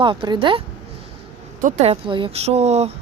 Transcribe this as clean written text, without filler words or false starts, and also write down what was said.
Прийде, то тепло. Якщо